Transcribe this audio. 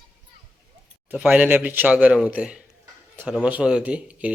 तर फायनली आपली चहा गरम होते. थर्मसमध्ये होती केली.